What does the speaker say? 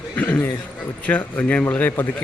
ഒച്ച ഞാൻ വളരെ പതുക്കെ.